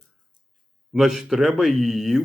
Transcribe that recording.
Значить, треба її.